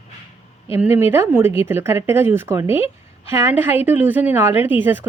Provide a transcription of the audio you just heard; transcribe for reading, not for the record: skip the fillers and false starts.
8 మీద 3 గీతలు కరెక్ట్గా చూసుకోండి. Hand height loose నేను ఆల్రెడీ తీసేసుకున్నాను.